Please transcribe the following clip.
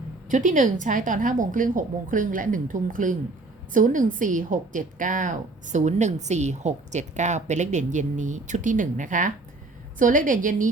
ชุดที่ 1 ใช้ตอน5โมงครึ่ง6โมงครึ่งและ1ทุ่มครึ่ง 014679 014679 เป็นเลขเด่นเย็นนี้ชุดที่ 1 นะคะ ส่วนเลขเด่นเย็นนี้